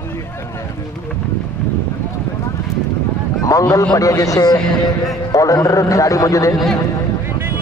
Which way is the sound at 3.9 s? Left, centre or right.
Left.